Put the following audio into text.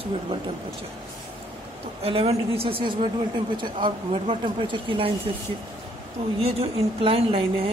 Wet bulb temperature. तो 11 degree Celsius wet bulb temperature। और wet bulb temperature की line देखिए तो ये जो इंक्लाइन लाइनें हैं।